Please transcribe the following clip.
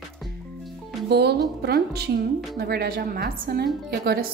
Bolo prontinho, na verdade a massa, né? E agora é